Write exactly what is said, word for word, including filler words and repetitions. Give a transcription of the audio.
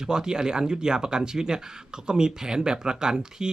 ฉพาะที่อาริอันยุทธยาประกันชีวิตเนี่ยเขาก็มีแผนแบบประกันที่